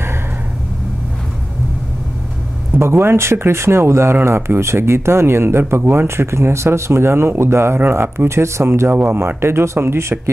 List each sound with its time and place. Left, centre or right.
2.7 s speech: right